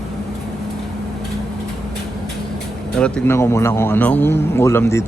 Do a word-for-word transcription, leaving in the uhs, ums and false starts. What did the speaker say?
Pero tignan ko muna kung anong ulam dito.